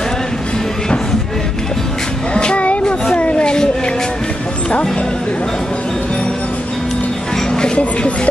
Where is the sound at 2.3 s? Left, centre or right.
Left.